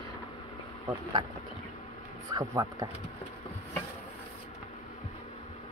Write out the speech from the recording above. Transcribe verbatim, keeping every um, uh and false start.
Вот так вот. Схватка.